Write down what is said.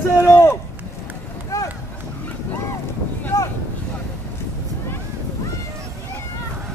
0.